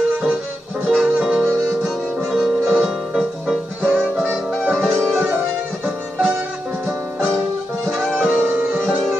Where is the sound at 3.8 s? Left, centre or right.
Right.